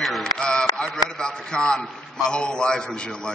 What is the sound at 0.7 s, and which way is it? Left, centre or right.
A man's voice, centre.